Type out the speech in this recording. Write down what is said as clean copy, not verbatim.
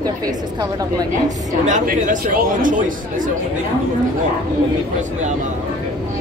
Their faces covered up like this. I mean, I don't care. That's their own choice. That's their own. They can do what they want. But me personally, I don't care.